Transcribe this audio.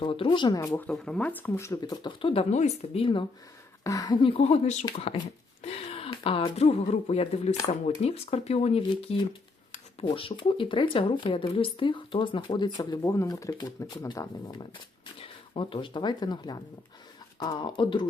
Одружений або хто в громадському шлюбі, тобто хто давно і стабільно нікого не шукає. А другу групу я дивлюсь самотніх скорпіонів, які в пошуку. І третя група я дивлюсь тих, хто знаходиться в любовному трикутнику на даний момент. Отож, давайте наглянемо.